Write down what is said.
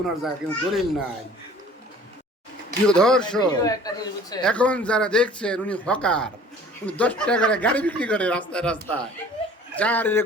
ওনার যা কিন্তু দলিল নাই। প্রিয় দর্শক, এখন যারা দেখছেন উনি হকার, উনি 10 টাকা করে গাড়ি বিক্রি করে রাস্তায় রাস্তায়, যার।